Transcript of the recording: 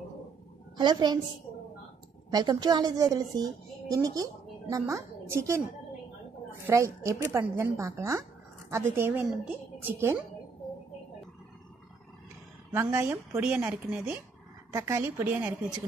Hello friends, welcome to all Tulasi. இன்றைக்கி நம்ம chicken fry எப்படி பண்ணுறதுன்னு பார்க்கலாம். அது தேவையானது சிக்கன், வெங்காயம் பொடியாக நறுக்குனது, தக்காளி பொடியாக நறுக்கி வச்சுக்கணும்.